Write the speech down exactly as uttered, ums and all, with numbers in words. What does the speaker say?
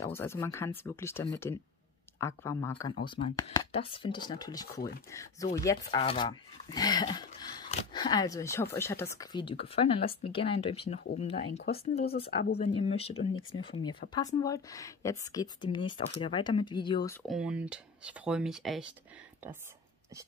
Aus. Also man kann es wirklich dann mit den Aquamarkern ausmalen. Das finde ich natürlich cool. So, jetzt aber. Also, ich hoffe, euch hat das Video gefallen. Dann lasst mir gerne ein Däumchen nach oben da, ein kostenloses Abo, wenn ihr möchtet und nichts mehr von mir verpassen wollt. Jetzt geht's demnächst auch wieder weiter mit Videos und ich freue mich echt, dass ich